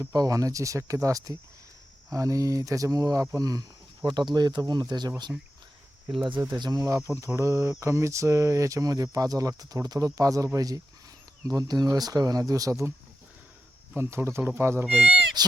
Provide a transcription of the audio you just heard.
चिप्पा होण्याची शक्यता असते आणि त्याच्यामुळं आपण पोटातलं येतं पुन्हा त्याच्यापासून पिल्लाचं. त्याच्यामुळं आपण थोडं कमीच याच्यामध्ये पाजावं लागतं, थोडं थोडं पाजायला पाहिजे, 2-3 वेळेस का होईना दिवसातून, पण थोडं थोडं पाजायला पाहिजे.